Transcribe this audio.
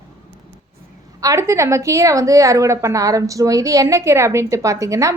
அடுத்து நம்ம கீரை வந்து அறுவடை பண்ண ஆரம்பிச்சிருவோம். இது என்ன கீரை அப்படின்ட்டு பார்த்தீங்கன்னா